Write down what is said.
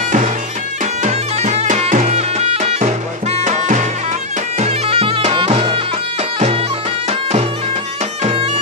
(no speech)